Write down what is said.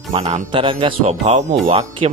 మన అంతరంగ స్వభావము వాక్యం.